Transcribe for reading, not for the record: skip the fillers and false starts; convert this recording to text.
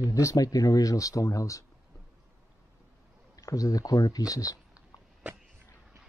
This might be an original stone house because of the corner pieces.